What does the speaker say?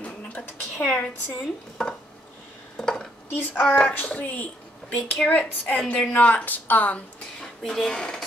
I'm going to put the carrots in. These are actually big carrots, and they're not, we didn't